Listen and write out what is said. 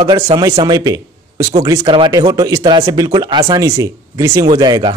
अगर समय समय पे उसको ग्रीस करवाते हो तो इस तरह से बिल्कुल आसानी से ग्रीसिंग हो जाएगा।